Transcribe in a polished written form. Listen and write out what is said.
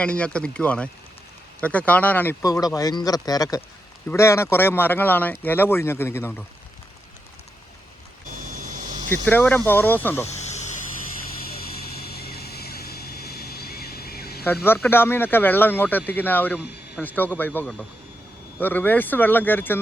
അണിഞ്ഞൊക്കെ നിൽക്കുവാണേ. ഇതൊക്കെ കാണാനാണ് ഇപ്പോൾ ഇവിടെ ഭയങ്കര തിരക്ക്. ഇവിടെയാണ് കുറേ മരങ്ങളാണ് ഇല പൊഴിഞ്ഞൊക്കെ നിൽക്കുന്നുണ്ടോ. ചിത്തിരപുരം പവർ ഹൗസ് ഉണ്ടോ? ഹെഡ് വർക്ക് ഡാമിൽ നിന്നൊക്കെ വെള്ളം ഇങ്ങോട്ട് എത്തിക്കുന്ന ആ ഒരു സ്റ്റോക്ക് പൈപ്പൊക്കെ ഉണ്ടോ? റിവേഴ്സ് വെള്ളം കയറി ചെന്ന്.